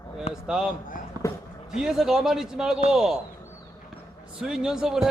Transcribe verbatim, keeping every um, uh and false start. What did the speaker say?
Yes, 다음. 뒤에서 가만히 있지 말고 스윙 연습을 해.